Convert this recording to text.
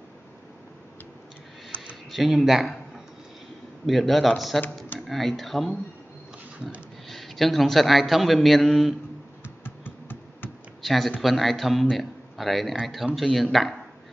អញ្ចឹងខ្ញុំដាក់ builder.set item។ អញ្ចឹងក្នុង set item វាមាន char sequence item នេះ array នេះ item។ អញ្ចឹងយើងដាក់